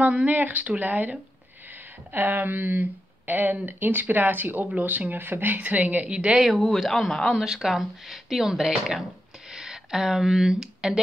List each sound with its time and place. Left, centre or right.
0.0 s a woman's voice: right
0.3 s speech: right
6.0 s a woman's voice: centre
6.4 s speech: centre
7.3 s speech: centre